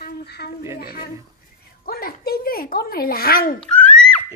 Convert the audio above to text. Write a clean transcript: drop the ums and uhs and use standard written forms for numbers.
Hằng, Hằng, Hằng. Con đặt tên cho con này là Hằng.